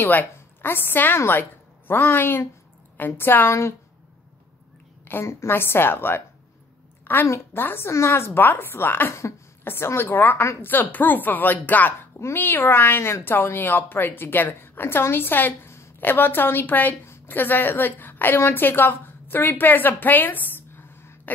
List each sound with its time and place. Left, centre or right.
0.0 s a woman's voice: left
5.2 s speech: left
7.2 s a woman's voice: left